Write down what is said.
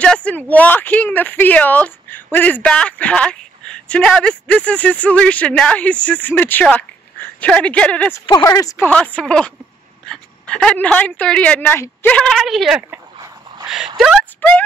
Justin walking the field with his backpack to now this is his solution. Now he's just in the truck trying to get it as far as possible at 9:30 at night. Get out of here. Don't spray